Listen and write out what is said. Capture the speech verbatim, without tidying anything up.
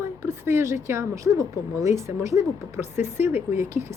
Про своє життя, можливо, помолися, можливо, попроси сили у якихось.